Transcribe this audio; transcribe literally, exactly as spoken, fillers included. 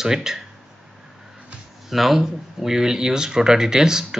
Suite. Now we will use ProtaDetails to